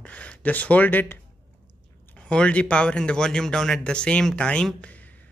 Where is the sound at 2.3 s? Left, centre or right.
Centre.